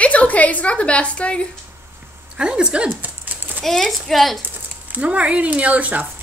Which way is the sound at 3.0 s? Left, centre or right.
Right.